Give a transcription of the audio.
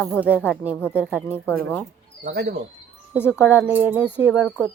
ভূতের খাটনি, ভূতের খাটনি করব। লাগাই দেবো। কিছু করার নেই, এনেছি, এবার।